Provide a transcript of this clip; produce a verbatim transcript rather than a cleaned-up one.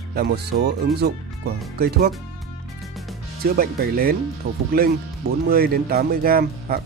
Là một số ứng dụng của cây thuốc. Chữa bệnh vảy nến, thổ phục linh bốn mươi đến tám mươi gam, hạ.